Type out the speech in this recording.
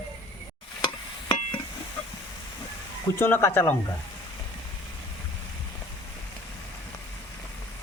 কুচনো কাঁচা লঙ্কা।